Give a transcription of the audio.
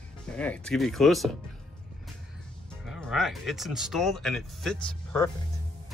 All right, let's give you a close-up. All right, it's installed and it fits perfect.